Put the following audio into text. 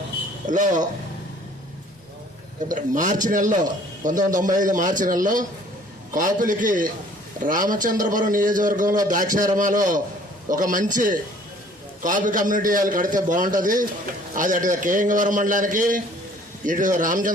లో మార్చి నెలలో 1995 మార్చి నెలలో కాపులకి రామచంద్రపురం నియోజకవర్గంలో ద్రాక్షారామలో ఒక మంచి కాపు కమ్యూనిటీ హాల్ కడితే బాగుంటుంది. అది అటు కేయంగవరం మండలానికి, ఇటు రామచంద్ర.